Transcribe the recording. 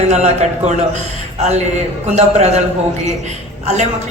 ಕಟ್ಕೊಂಡು ಅಲ್ಲಿ ಕುಂದಾಪುರದಲ್ಲಿ ಹೋಗಿ ಅಲ್ಲೇ ಮಕ್ಳು.